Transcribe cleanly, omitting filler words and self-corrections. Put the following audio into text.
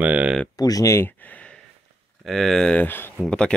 później, bo tak.